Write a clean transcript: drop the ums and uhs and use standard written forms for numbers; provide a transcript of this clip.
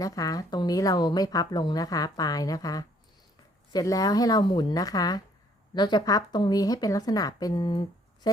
นะคะ ตรงนี้เราไม่พับลงนะคะ ปลายนะคะ เสร็จแล้วให้เราหมุนนะคะ เราจะพับตรงนี้ให้เป็นลักษณะเป็นเส้น